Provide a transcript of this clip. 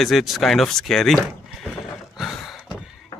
It's kind of scary.